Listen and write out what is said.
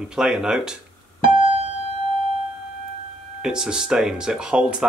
And play a note, it sustains, it holds that